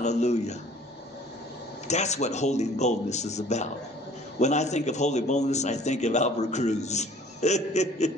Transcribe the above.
Hallelujah. That's what holy boldness is about. When I think of holy boldness, I think of Albert Cruz.